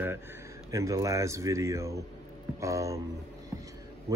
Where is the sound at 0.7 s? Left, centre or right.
Centre.